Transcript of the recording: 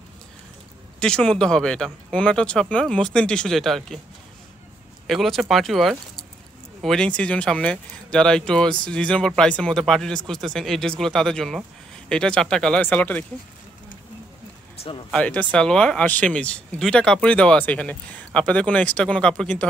টিস্যুর মধ্যে হবে এটা। ওনাটা হচ্ছে আপনার মসলিন টিস্যু যেটা আর কি। এগুলো হচ্ছে party war, wedding season সামনে, যারা একটু রিজনেবল প্রাইসের মধ্যে পার্টি ড্রেস খুঁজতেছেন এই ড্রেসগুলো তাদের জন্য। এটা চারটা কালার। সালোয়ারটা দেখি। আর এটা সালোয়ার আর সেমিজ দুইটা কাপড়ই দেওয়া আছে এখানে, আপনাদের কোনো এক্সট্রা কোনো কাপড় কিনতে হবে।